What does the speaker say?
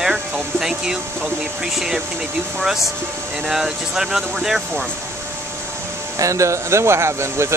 There, told them thank you, told them we appreciate everything they do for us, and just let them know that we're there for them. And then what happened with